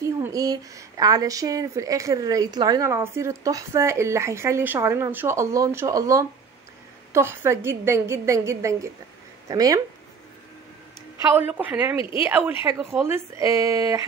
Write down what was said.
فيهم إيه علشان في الآخر يطلع لنا العصير التحفة اللي هيخلي شعرنا ان شاء الله ان شاء الله تحفة جدا جدا جدا جدا. تمام، هقول لكم هنعمل إيه. أول حاجة خالص.